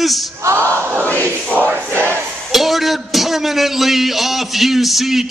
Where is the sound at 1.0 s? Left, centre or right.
Left.